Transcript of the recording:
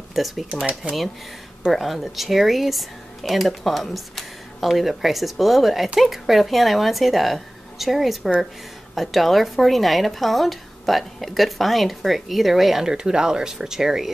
This week, in my opinion, were on the cherries and the plums. I'll leave the prices below, but I think right offhand I want to say the cherries were $1.49 a pound, but a good find for either way, under $2 for cherries.